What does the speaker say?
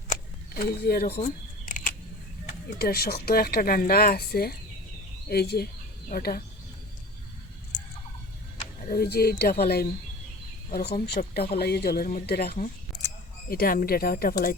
এই যে এরকম এটা শক্ত একটা ডান্ডা আছে, এই যে ওটা, আর ওই যে এটা ফেলাইম, ওরকম সবটা ফেলাইয়ে জলের মধ্যে রাখুন। এটা আমি ডেটাটা ফেলাই।